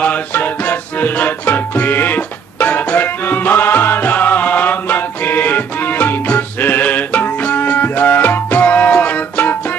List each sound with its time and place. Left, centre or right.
0.0 s music: left